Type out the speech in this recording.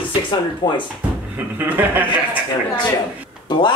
600 points. Black.